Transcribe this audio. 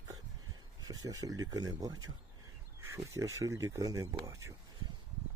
Щось я шильдика не бачу. Щось я шильдика не бачу.